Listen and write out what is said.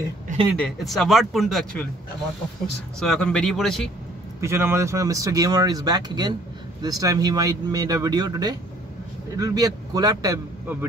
Any day. It's about Punto actually. About, of course. So এখন বেরিয়ে পড়েছি। পিছনে আমাদের সঙ্গে Mister Gamer is back again. This time he might made a video today. It will be a collab type of video.